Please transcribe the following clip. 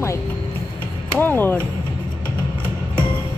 My God.